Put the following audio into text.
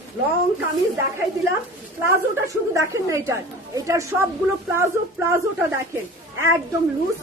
Long kameez দেখাই দিলাম। প্লাজোটা শুধু দেখেন না, এটার সবগুলো প্লাজোটা দেখেন একদম লুজ।